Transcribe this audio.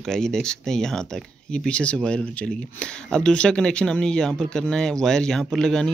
ये देख सकते हैं यहाँ तक ये पीछे से वायर चली गई। अब दूसरा कनेक्शन हमने यहाँ पर करना है, वायर यहाँ पर लगानी।